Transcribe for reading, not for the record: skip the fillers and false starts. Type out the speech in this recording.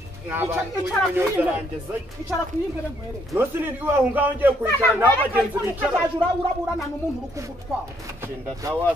Icara ku iyi ntebe. Arangezayo. Icara ku iyi ntebe nkwereke. Nose ni aho ngaho ngiye kwicara naho abagenzi bicara. Ukazaja uraburana n'umuntu uri kugutwara. Shinda dawa.